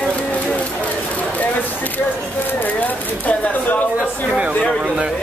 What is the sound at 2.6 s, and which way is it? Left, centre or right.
Speech, left.